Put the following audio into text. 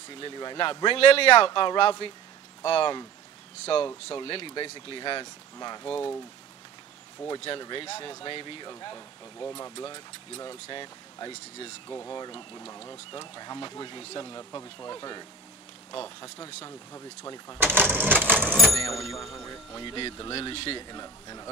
See Lily right now. Bring Lily out, Ralphie. So Lily basically has my whole 4 generations maybe of all my blood. You know what I'm saying? I used to just go hard with my own stuff. How much was you selling the puppies for at first? Oh, I started selling the puppies 25. Then when you did the Lily shit and the